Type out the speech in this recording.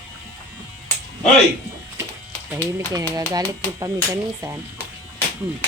Hoy! Tahimik eh, nagagalit din paminsan-minsan.